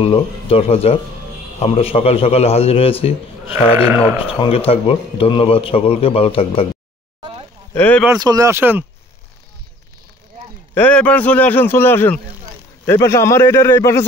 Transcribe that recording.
মূল্য 10,000। আমরা সকাল সকালে হাজির হয়েছি, সারাদিন সঙ্গে থাকবো। ধন্যবাদ সকলকে, ভালো থাকবেন। এইবার চলে আসেন, এইবার চলে আসেন, চলে আসেন। এই পাশে আমার এটার এই পাশে।